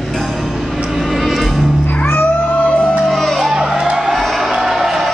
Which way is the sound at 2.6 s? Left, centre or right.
Left.